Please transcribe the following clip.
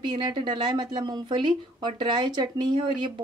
Peanut डला है, मतलब मूंगफली, और ड्राई चटनी है। और ये।